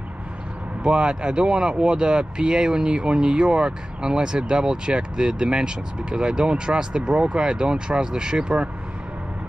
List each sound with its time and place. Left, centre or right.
0.8 s speech: centre